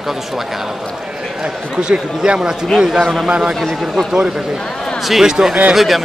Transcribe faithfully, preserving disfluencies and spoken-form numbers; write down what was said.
Sulla canapa. Ecco, così che vediamo un attimino di dare una mano anche agli agricoltori, perché sì, questo è... Noi abbiamo